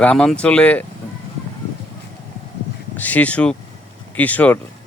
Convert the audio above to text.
গ্রামাঞ্চলে শিশু, কিশোর।